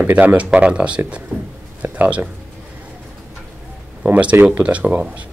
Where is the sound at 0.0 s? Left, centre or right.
Right.